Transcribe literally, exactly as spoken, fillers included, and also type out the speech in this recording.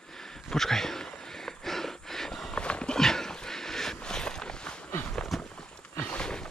Počkaj.